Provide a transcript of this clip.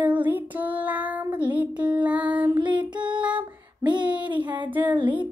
Little lamb, little lamb, little lamb. Mary had a little.